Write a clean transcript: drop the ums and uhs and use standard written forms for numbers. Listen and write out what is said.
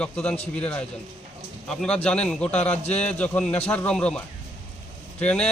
রক্তদান শিবিরের আয়োজন। আপনারা জানেন, গোটা রাজ্যে যখন নেশার রমরমা, ট্রেনে।